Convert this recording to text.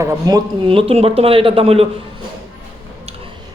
টাকা। নতুন বর্তমানে এটার দাম হলো।